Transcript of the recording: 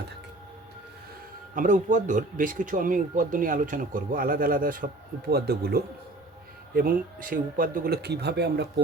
থাকে। আমরা উপপাদ্যর বেশ কিছু আমি উপপাদ্য নিয়ে আলোচনা করব, আলাদা আলাদা সব উপপাদ্যগুলো এবং সেই উপপাদ্যগুলো কীভাবে আমরা।